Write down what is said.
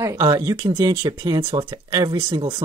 You can dance your pants off to every single song.